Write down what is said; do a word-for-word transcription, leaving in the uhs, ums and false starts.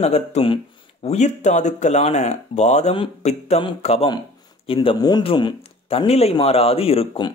நகர்த்தும் உயிர் தாதுக்களான வாதம், பித்தம், கபம் இந்த மூன்றும் தன்னிலை மாறாது இருக்கும்.